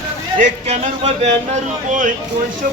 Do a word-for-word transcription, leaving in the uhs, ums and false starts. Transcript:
एक्क्याण्णव रुपये, ब्याण्णव रुपये, दोनशे.